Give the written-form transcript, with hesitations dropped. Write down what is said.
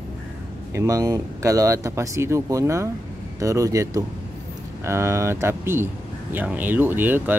Memang kalau atas pasir tu kona terus jatuh. Tapi yang elok dia kalau